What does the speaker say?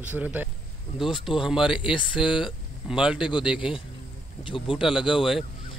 खूबसूरत है। दोस्तों, हमारे इस माल्टे को देखें जो बूटा लगा हुआ है।